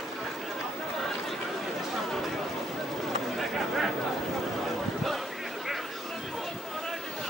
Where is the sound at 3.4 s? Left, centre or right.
Centre.